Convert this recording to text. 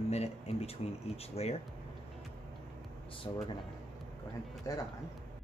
Minute in between each layer. So we're gonna go ahead and put that on.